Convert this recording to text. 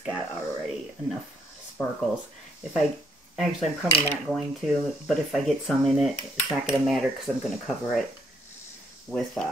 Got already enough sparkles. Actually, I'm probably not going to, but if I get some in it, it's not going to matter because I'm going to cover it with